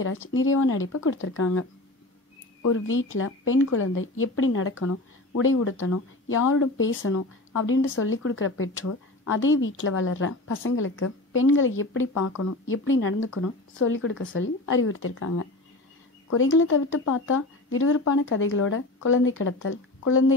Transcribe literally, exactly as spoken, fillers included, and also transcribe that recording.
ராஜ் நிறைவான நடிப்பை கொடுத்துருக்காங்க. ஒரு வீட்டில் பெண் குழந்தை எப்படி நடக்கணும், உடை உடுத்தணும், யாரோட பேசணும் அப்படின்ட்டு சொல்லி கொடுக்குற பெற்றோர் அதே வீட்டில் வளர்கிற பசங்களுக்கு பெண்களை எப்படி பார்க்கணும், எப்படி நடந்துக்கணும் சொல்லிக் கொடுக்க சொல்லி அறிவுறுத்திருக்காங்க. குறைகளை தவிர்த்து பார்த்தா விறுவிறுப்பான கதைகளோட குழந்தை கடத்தல், குழந்தை.